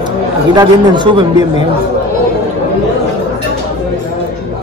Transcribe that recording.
Aquí te atienden súper bien, mi gente.